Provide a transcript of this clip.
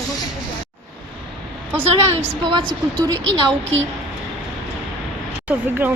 Pozdrawiamy z Pałacu Kultury i Nauki. To wygląda.